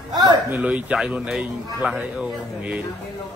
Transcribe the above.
មានលុយចាយខ្លួនឯងខ្លះអីអូងាយ។